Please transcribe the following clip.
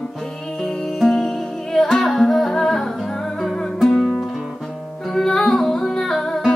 No, no.